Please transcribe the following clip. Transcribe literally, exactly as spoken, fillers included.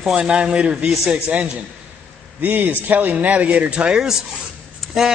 point nine liter V six engine. These Kelly Navigator tires.